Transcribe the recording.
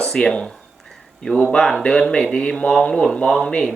เสี่ยง อยู่บ้านเดินไม่ดีมองนู่นมองนี่